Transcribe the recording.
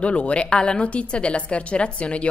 Dolore alla notizia della scarcerazione di